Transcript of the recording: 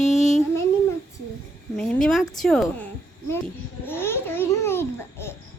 মেহেন্দি মাখছি। মেহেন্দি মাখছো? হ্যাঁ।